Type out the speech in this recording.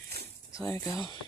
So there we go.